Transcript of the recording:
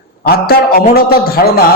আত্মার অমরতার ধারণা।